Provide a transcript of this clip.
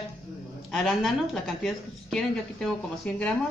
Arándanos, la cantidad que ustedes quieren. Yo aquí tengo como 100 gramos.